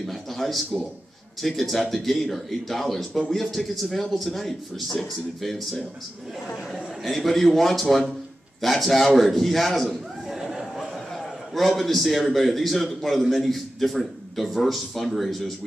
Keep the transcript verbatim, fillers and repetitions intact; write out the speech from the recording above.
At the high school. Tickets at the gate are eight dollars, but we have tickets available tonight for six in advanced sales. Anybody who wants one, that's Howard. He has them. We're hoping to see everybody. These are one of the many different diverse fundraisers we